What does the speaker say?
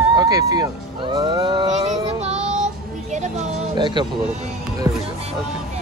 Okay, Fiona. It is a bulb. We get a bulb. Back up a little bit. There we go. Okay.